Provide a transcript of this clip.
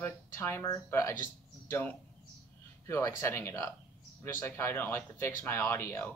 A timer, but I just don't feel like setting it up. Just like how I don't like to fix my audio.